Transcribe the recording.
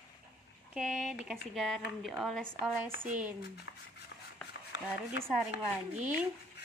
Oke, dikasih garam, dioles-olesin. Baru disaring lagi.